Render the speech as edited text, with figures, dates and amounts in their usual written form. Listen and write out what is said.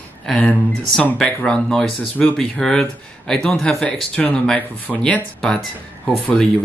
And some background noises will be heard. I don't have an external microphone yet, but hopefully you